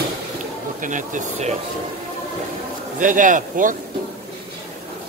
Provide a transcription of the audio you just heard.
Looking at this sale. Is that pork?